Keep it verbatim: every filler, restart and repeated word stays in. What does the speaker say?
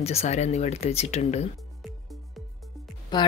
പഞ്ചസാര എന്നിവ എടുത്ത് വെച്ചിട്ടുണ്ട്.